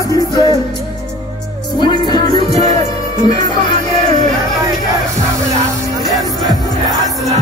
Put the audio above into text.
When time you pay, remember my name.